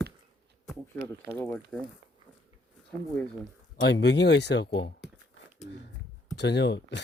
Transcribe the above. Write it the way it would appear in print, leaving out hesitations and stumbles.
혹시라도 작업할 때 참고해서. 아니, 먹이가 있어갖고 전혀.